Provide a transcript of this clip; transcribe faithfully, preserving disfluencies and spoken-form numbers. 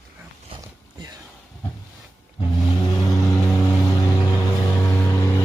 Ya.